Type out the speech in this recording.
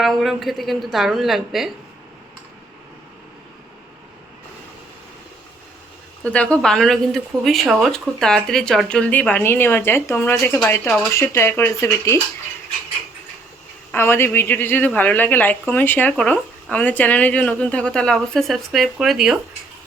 গরম গরম খেতে কিন্তু দারুণ লাগবে। তো দেখো বানানো কিন্তু খুবই সহজ, খুব তাড়াতাড়ি চটজলদি বানিয়ে নেওয়া যায়। তোমরা দেখে বাড়িতে অবশ্যই ট্রাই করো রেসিপিটি। আমাদের ভিডিওটি যদি ভালো লাগে like comment share করো। আমাদের চ্যানেলে যদি নতুন থাকো তাহলে অবশ্যই সাবস্ক্রাইব করে দিও।